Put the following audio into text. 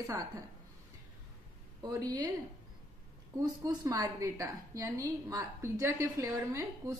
साथ है। और ये कूसकूस मार्गरेटा यानी पिज्जा के फ्लेवर में।